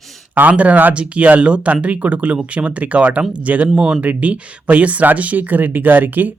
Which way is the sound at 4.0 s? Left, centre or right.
Right.